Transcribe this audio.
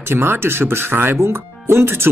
Thematische Beschreibung und zum